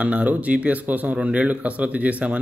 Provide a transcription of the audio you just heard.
అన్నారు. జీపీఎస్ కోసం 2 ఏళ్లు కసరత్తు చేశామని.